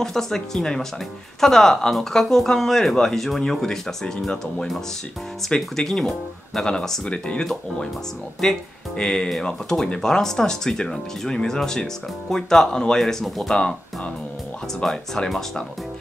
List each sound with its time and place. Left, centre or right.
0.0 s speech: centre
8.4 s speech: centre
13.5 s speech: centre
14.8 s speech: centre